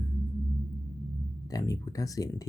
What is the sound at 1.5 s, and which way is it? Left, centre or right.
Speech, centre.